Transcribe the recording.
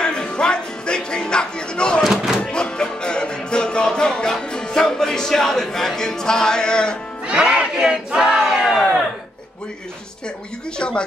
And cried. They came knocking at the door. Looked up at him until it's all drunk up. Somebody shouted, McIntyre! McIntyre! Wait, it's just well, you can shout.